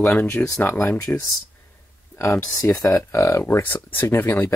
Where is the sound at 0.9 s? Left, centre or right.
Left.